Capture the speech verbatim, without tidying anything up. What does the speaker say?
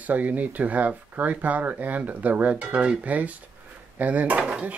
So you need to have curry powder and the red curry paste. And then in addition